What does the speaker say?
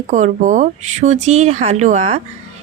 করব সুজির হালুয়া।